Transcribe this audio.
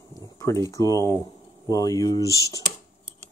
Pretty cool, well used.